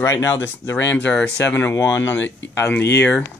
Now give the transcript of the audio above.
Right now, the Rams are 7-1 on the year.